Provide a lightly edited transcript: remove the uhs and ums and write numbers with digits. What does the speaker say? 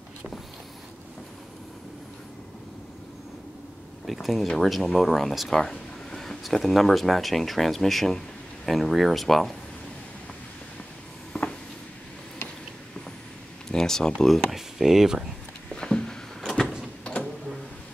Big thing is original motor on this car. It's got the numbers matching transmission and rear as well. Nassau blue is my favorite.